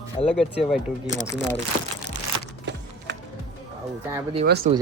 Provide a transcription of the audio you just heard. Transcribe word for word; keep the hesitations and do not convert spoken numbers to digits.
અલગ જ છે ભાઈ તુર્કીમાં સુનારું. આવું ત્યાં બધી વસ્તુ છે.